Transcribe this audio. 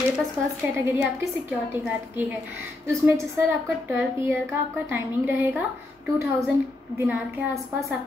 मेरे पास first category आपकी security guard की है, उसमें जो सर आपका 12 ईयर का आपका टाइमिंग रहेगा, 2000 दिनार के आसपास।